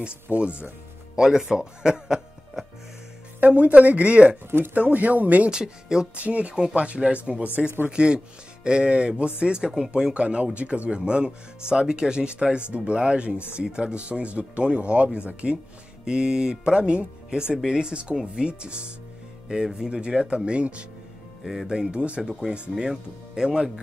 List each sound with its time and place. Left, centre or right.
0.4 s speech: right
1.1 s speech: centre
3.3 s speech: right
4.5 s speech: right
4.7 s speech: right
5.5 s speech: centre
6.1 s speech: right
7.6 s speech: centre
7.9 s speech: centre
10.1 s speech: right
16.1 s speech: centre
22.2 s speech: centre